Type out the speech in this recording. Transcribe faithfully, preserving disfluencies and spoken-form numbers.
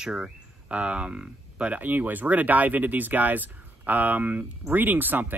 Um, but anyways, we're gonna dive into these guys. Um, reading something.